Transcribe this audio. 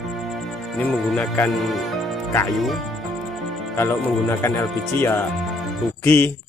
Ini menggunakan kayu. Kalau menggunakan LPG ya rugi.